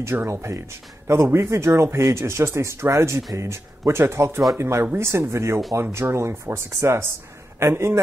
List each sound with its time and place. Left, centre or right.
0.0 s speech: right